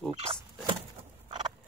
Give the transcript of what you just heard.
Oops.